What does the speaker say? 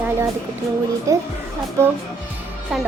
ഞാനും ആദ്യക്കുട്ടനും കൂടിയിട്ട്. അപ്പോൾ കണ്ടോ.